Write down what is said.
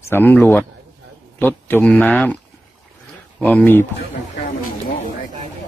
สำรวจ รถจมน้ำ ว่ามี